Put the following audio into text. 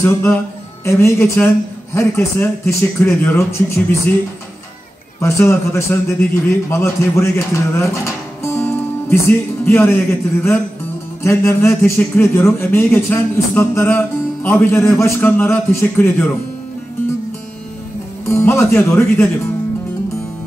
Organizasyonda emeği geçen herkese teşekkür ediyorum. Çünkü bizi başta arkadaşların dediği gibi Malatya'yı buraya getirdiler. Bizi bir araya getirdiler. Kendilerine teşekkür ediyorum. Emeği geçen üstadlara, abilere, başkanlara teşekkür ediyorum. Malatya'ya doğru gidelim.